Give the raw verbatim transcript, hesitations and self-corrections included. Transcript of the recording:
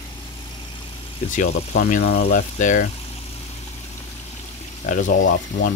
You can see all the plumbing on the left there. That is all off one.